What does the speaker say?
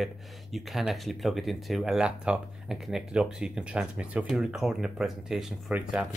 You can actually plug it into a laptop and connect it up so you can transmit. So if you're recording a presentation, for example,